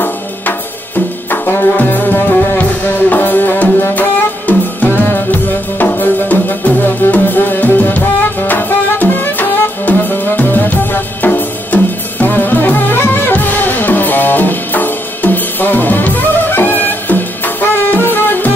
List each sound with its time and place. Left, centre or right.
1.3 s music: left